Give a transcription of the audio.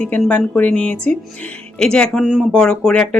Chicken bun করে নিয়েছি। এই যে এখন বড় করে একটা